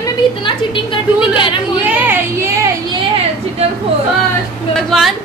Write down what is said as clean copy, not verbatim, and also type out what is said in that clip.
में भी इतना चीटिंग करती थी कैरम बोर्ड। ये है चीटरखोर। भगवान।